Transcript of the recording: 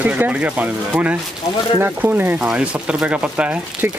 ठीक है। पड़ गया 5 रुपये। खून है? ना खून है। हाँ, ये 70 रुपये का पत्ता है। ठीक।